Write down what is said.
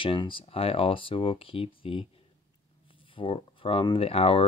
I also will keep thee from the hour.